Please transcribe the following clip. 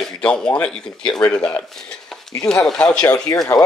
If you don't want it, you can get rid of that. You do have a pouch out here. However,